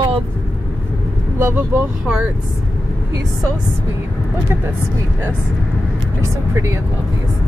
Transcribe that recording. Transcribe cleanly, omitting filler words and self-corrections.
Called Luvabeau Hearts. He's so sweet. Look at this sweetness. They're so pretty. I love these.